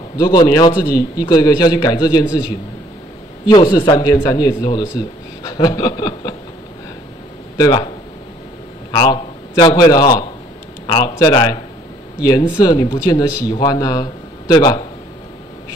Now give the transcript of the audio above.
如果你要自己一个一个下去改这件事情，又是3天3夜之后的事，对吧？好，这样会了哈。好，再来，颜色你不见得喜欢啊，对吧？